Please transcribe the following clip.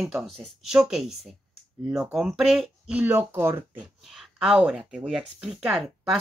Entonces, ¿yo qué hice? Lo compré y lo corté. Ahora te voy a explicar paso.